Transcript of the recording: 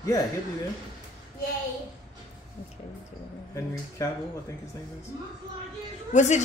Yeah, he'll be there. Yay. Okay. Henry Cavill, I think his name is. Was it?